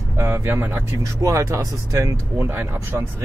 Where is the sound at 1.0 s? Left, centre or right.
Right.